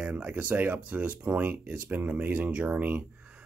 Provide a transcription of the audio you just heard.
And I could say up to this point, it's been an amazing journey.